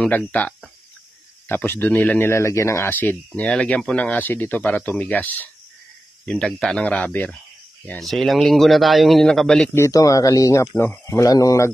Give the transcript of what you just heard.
Dagta. Tapos doon nila nilalagyan ng acid. Nilalagyan po ng acid ito para tumigas yung dagta ng rubber. Yan. So ilang linggo na tayong hindi nakabalik dito mga kalingap, no? Mula nung